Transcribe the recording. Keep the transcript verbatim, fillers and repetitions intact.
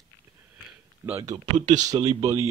Now I go put this silly bunny.